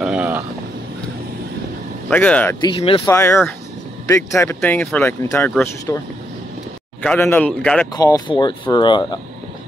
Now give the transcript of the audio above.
Like a dehumidifier, big type of thing for like the entire grocery store. Got a call for it for.